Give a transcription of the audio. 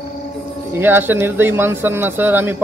हे अशा निर्दयी माणसांना सर आम्ही.